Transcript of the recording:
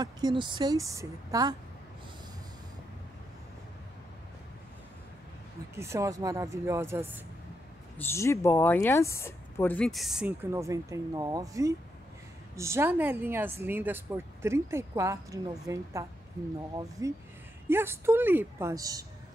Aqui no C&C, tá? Aqui são as maravilhosas jiboias por R$ 25,99. Janelinhas lindas por R$ 34,99. E as tulipas.